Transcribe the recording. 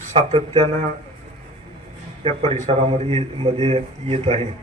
सातत्यानं या परिसरामध्ये येत आहे.